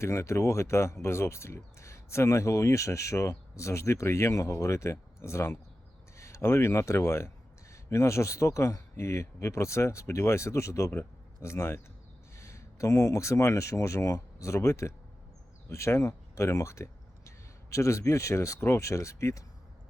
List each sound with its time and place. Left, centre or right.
0.0 s speech: left